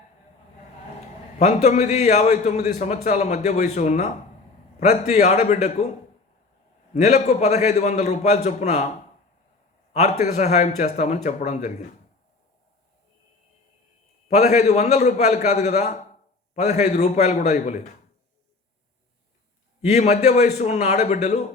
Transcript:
19-59 సంవత్సరాల మధ్య వయసు ఉన్న ప్రతి ఆడబిడ్డకు నెలకు 1500 రూపాయల చొప్పున ఆర్థిక సహాయం చేస్తామని చెప్పడం జరిగింది. 1500 రూపాయలు కాదు కదా, 15 రూపాయలు కూడా ఇవ్వలేదు. ఈ మధ్య వయసు ఉన్న ఆడబిడ్డలు.